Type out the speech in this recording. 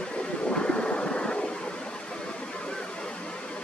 (no speech)